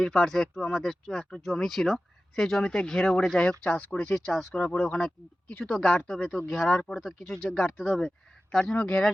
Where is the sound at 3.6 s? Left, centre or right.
Centre.